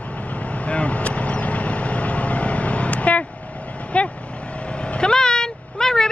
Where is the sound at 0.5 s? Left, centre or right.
Left.